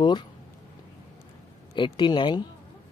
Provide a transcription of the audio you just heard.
489।